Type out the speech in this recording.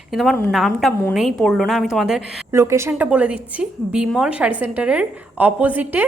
কিন্তু আমার নামটা মনেই পড়লো না। আমি তোমাদের লোকেশানটা বলে দিচ্ছি, বিমল শাড়ি সেন্টারের অপোজিটে।